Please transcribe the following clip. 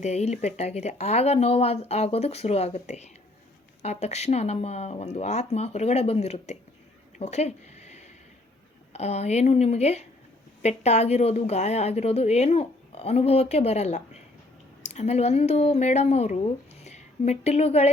ಇಲ್ಲಿ ಪೆಟ್ಟಾಗಿದೆ, ಆಗ ನೋವು ಆಗೋದಕ್ಕೆ ಶುರು ಆಗುತ್ತೆ. ಆ ತಕ್ಷಣ ನಮ್ಮ ಒಂದು ಆತ್ಮ ಹೊರಗಡೆ ಬಂದಿರುತ್ತೆ. ಓಕೆ, ಏನು ನಿಮಗೆ ಪೆಟ್ಟಾಗಿರೋದು, ಗಾಯ ಆಗಿರೋದು ಏನು ಅನುಭವಕ್ಕೆ ಬರಲ್ಲ. ಆಮೇಲೆ ಒಂದು ಮೇಡಮ್ ಅವರು ಮೆಟ್ಟಿಲುಗಳೇ.